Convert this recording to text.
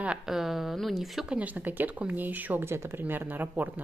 Ну, не всю, конечно, кокетку, мне еще где-то примерно раппорт.